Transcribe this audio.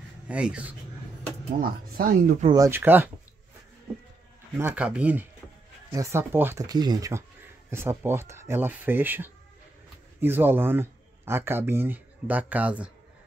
É isso. Vamos lá. Saindo pro lado de cá, na cabine, essa porta aqui, gente, ó. Essa porta, ela fecha, isolando a cabine da casa.